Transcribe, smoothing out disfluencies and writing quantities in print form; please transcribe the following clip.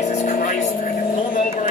Jesus Christ, pull him over.